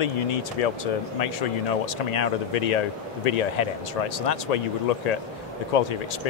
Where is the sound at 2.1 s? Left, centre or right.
Left.